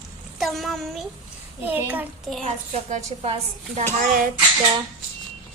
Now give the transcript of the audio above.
तर मम्मी हे करते. पाच प्रकारचे पाच डहाळे आहेत. त्या.